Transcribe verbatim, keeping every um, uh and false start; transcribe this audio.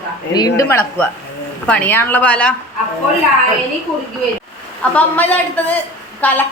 വീണ്ടും ഇളക്കുക. പണിയാണല്ലോ പാല. അപ്പോൾ ലായനി കുറുകി വരും. അപ്പൊ അമ്മ ഇതടുത്തത് കല.